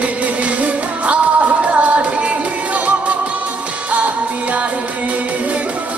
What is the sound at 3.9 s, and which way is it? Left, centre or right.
Music, right.